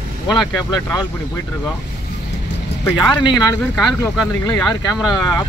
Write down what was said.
ஓலா கேப்பில் ட்ராவல் பண்ணி போயிட்டுருக்கோம். இப்போ யார் நீங்கள் 4 பேர் காருக்குள்ளே உட்காந்துருக்கீங்களா? யார் கேமரா ஆஃப்